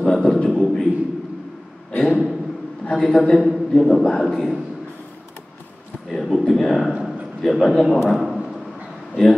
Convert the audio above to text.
Tercukupi, ya, hakikatnya dia nggak bahagia. Ya, buktinya ya banyak orang ya.